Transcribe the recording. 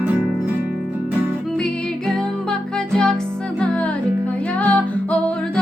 Bir gün bakacaksın arkaya, orada.